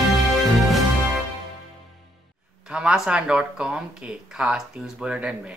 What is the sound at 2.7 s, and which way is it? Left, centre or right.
Speech, centre.